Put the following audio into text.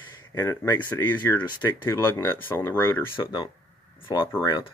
And it makes it easier to stick two lug nuts on the rotor so it don't flop around.